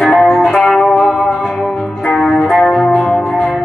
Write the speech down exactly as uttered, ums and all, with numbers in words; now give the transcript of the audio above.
(no speech)